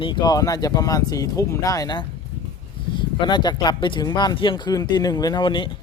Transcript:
นี่ก็น่าจะประมาณ4 ทุ่มได้นะ ก็น่าจะกลับไปถึงบ้านเที่ยงคืนตี 1เลยนะวันนี้